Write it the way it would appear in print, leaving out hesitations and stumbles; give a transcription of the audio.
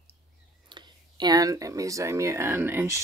And let me zoom you in and